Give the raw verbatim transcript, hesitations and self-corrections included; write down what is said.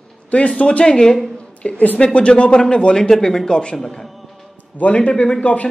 तो ये सोचेंगे कि इसमें कुछ जगहों पर हमने वॉलंटियर पेमेंट का ऑप्शन रखा है। वॉलंटियर पेमेंट का ऑप्शन।